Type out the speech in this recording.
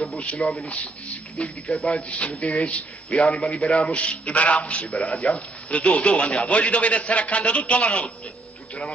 Nominis, David Capacis, Anima liberamus. Liberamus. Libera, andiamo. Dove andiamo? Voi li dovete stare accanto tutta la notte. Tutta la